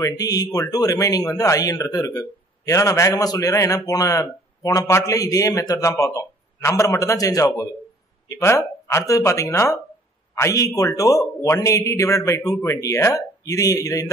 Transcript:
Equal to remaining வந்து ஐன்றது இருக்கு. ஏன்னா நான் வேகமா சொல்லிடுறேன், ஏன்னா போன பார்ட்ல இதே மெத்தட் தான் பார்த்தோம், நம்பர் மட்டும் தான் சேஞ்ச் ஆக போகுது. இப்ப அடுத்தது பாத்தீங்கன்னா I equal to 180 divided by 220 இது இந்த.